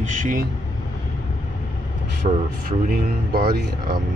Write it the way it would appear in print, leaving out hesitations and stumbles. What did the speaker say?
Reishi for fruiting body.